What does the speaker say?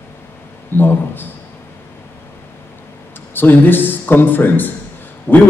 morals. So in this conference, we